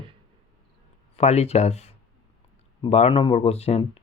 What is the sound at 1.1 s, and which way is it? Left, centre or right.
Speech, left.